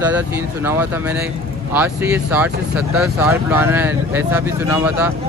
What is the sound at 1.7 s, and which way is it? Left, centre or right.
Speech, centre.